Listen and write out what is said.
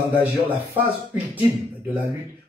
Engagions la phase ultime de la lutte.